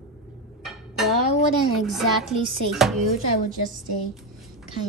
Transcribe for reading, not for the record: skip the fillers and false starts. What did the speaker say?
Well, I wouldn't exactly say huge. I would just say kind